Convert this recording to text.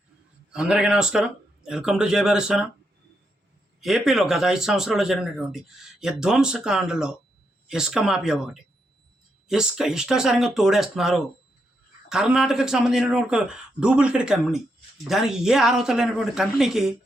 అందరికీ నమస్కారం. Welcome to Jai Bharat Sena. ఏపీలో గత 5 సంవత్సరాల్లో జరిగినటువంటి విధ్వంసకాండలో ఇసుక మాఫియా ఒకటి. ఇసుక ఇష్టాసారంగా తోడేస్తున్నారు. కర్ణాటకకు సంబంధించినటువంటి ఒక డూప్లికేట్ కంపెనీ, దానికి ఏ అర్హత లేనటువంటి కంపెనీకి.